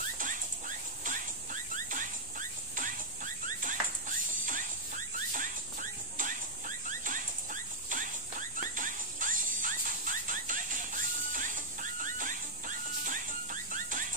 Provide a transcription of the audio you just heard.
(no speech)